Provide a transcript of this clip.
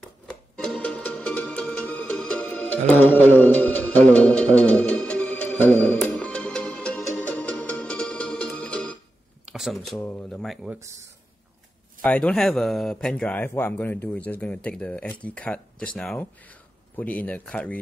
Hello, hello, hello, hello, hello. Awesome, so the mic works. I don't have a pen drive. What I'm going to do is just going to take the SD card just now, put it in the card reader.